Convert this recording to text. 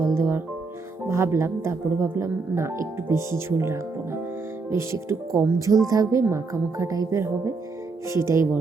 দেওয়ার ভাবলাম, তারপরে ভাবলাম না, একটু বেশি ঝোল রাখবো না, বেশ একটু কম ঝোল থাকবে, মাখা মাখা টাইপের হবে, সেটাই।